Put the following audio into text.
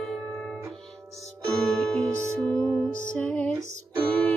Спи, Ісусе, спи.